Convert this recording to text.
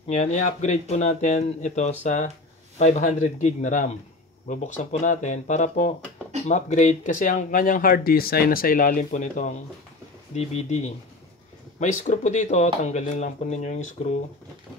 Ngayon, i-upgrade po natin ito sa 500 gig na RAM. Bubuksan po natin para po ma-upgrade kasi ang kanyang hard disk ay nasa ilalim po nitong DVD. May screw po dito, tanggalin lang po ninyo yung screw.